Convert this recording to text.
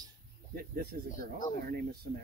This is a girl. Her name is Samantha.